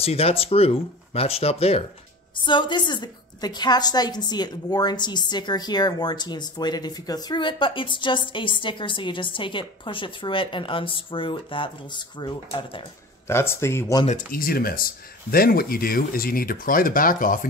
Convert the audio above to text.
See that screw matched up there. So this is the catch that you can see it warranty sticker here. Warranty is voided if you go through it, but it's just a sticker, so you just take it, push it through it, and unscrew that little screw out of there. That's the one that's easy to miss. Then what you do is you need to pry the back off. And